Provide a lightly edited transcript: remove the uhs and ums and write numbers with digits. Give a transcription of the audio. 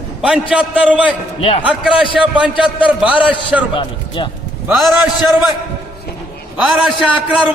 75 रुपये. लिहा. 1175, 1200 रुपये. या. 1200 रुपये, 1211 रुपये.